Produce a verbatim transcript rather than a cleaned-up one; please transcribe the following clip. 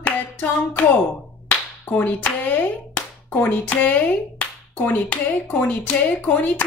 Petanko. Konite, konite, konite, konite, konite.